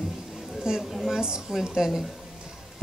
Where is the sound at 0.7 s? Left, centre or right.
Right.